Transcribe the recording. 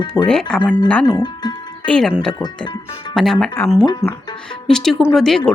দুপুরে আমার নানু এই রান্নাটা করতেন, মানে আমার আম্মুর মা। মিষ্টি কুমড়ো দিয়ে।